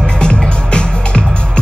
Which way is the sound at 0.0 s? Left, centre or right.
Left.